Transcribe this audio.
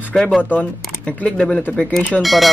Subscribe button and click the bell notification para